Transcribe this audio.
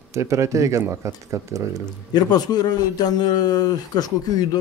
Taip yra teigiama, kad yra. Ir paskui yra ten kažkokių įdomių.